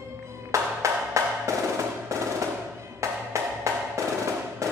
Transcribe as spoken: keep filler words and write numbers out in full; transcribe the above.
(no speech)